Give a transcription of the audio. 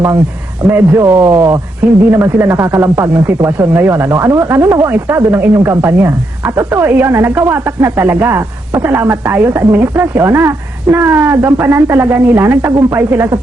Medyo hindi naman sila nakakalampag ng sitwasyon ngayon. Ano na ho ang estado ng inyong kampanya? At totoo iyon na nagkawatak na talaga. Pasalamat tayo sa administrasyon na nagampanan talaga nila, nagtagumpay sila sa